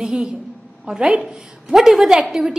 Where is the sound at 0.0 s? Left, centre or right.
Centre.